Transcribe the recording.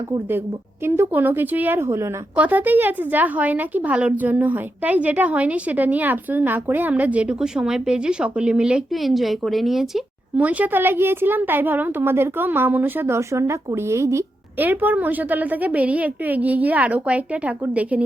ঠাকুর দেখব, কিন্তু কোনো কিছুই আর হলো না। কথাতেই আছে যা হয় নাকি ভালোর জন্য হয়, তাই যেটা হয়নি সেটা নিয়ে আফসোস না করে আমরা যেটুকু সময় পেয়েছি সকলে মিলে একটু এনজয় করে নিয়েছি। মনসাতলা গিয়েছিলাম, তাই ভাবলাম তোমাদেরকেও মা মনসা দর্শনটা করিয়েই দিই। এরপর মনসাতলা থেকে বেরিয়ে একটু এগিয়ে গিয়ে আরও কয়েকটা ঠাকুর দেখে।